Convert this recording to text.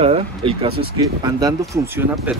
El caso es que andando funciona perfecto.